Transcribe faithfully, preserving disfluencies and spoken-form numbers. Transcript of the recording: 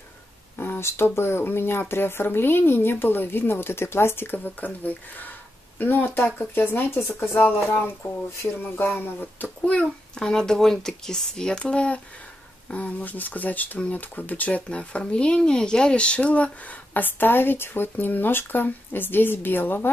чтобы у меня при оформлении не было видно вот этой пластиковой канвы. Но так как я, знаете, заказала рамку фирмы Гамма вот такую, она довольно-таки светлая, можно сказать, что у меня такое бюджетное оформление, я решила оставить вот немножко здесь белого.